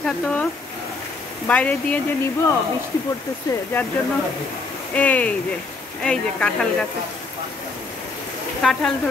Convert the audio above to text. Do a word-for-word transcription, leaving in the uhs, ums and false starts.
তো বাইরে দিয়ে যে নিব, বৃষ্টি পড়তেছে, যার জন্য। এই যে এই যে কাঁঠাল গাছে কাঁঠাল।